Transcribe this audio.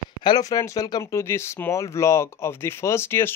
Hello friends, welcome to this small vlog of the first year.